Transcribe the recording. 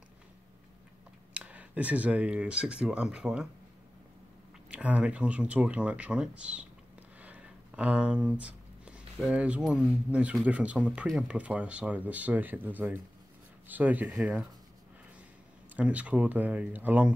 This is a 60 watt amplifier, and it comes from Talking Electronics. And there's one notable difference on the preamplifier side of the circuit. There's a circuit here, and it's called a long